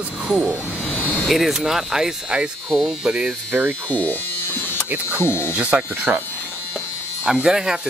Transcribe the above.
Cool. It is not ice, ice cold, but it is very cool. It's cool, just like the truck. I'm gonna have to